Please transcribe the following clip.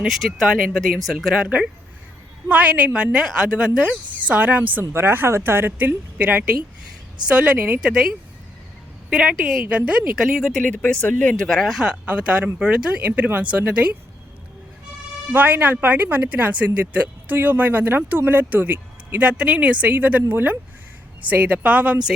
அனுஷ்டித்தால் என்பதையும் சொல்கிறார்கள். மாயனை மன்னு அது வந்து சாராம்சம். வராக அவதாரத்தில் பிராட்டி சொல்ல நினைத்ததை பிராட்டியை வந்து நீ கலியுகத்தில் இது போய் சொல்லு என்று வராக அவதாரம் பொழுது எம்பெருமான் சொன்னதை வாயினால் பாடி மனத்தினால் சிந்தித்து தூயோமாய் வந்து நாம் தூமலர் தூவி இது அத்தனையும் நீ செய்வதன் மூலம் செய்த பாவம்.